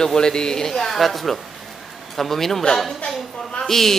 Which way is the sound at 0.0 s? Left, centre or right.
Left.